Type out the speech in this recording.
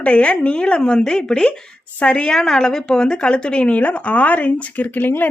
நீளம் வந்து இப்படி சரியான அளவு. இப்போ வந்து கழுத்துடைய நீளம் 6 இன்ச்சுக்கு இருக்கு இல்லைங்களா.